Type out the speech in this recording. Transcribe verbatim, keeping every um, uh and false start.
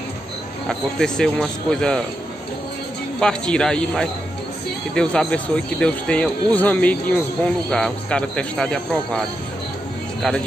Aconteceu umas coisas partir aí, mas que Deus abençoe, que Deus tenha os amigos em uns bons lugares, os caras testados e aprovados. Os caras de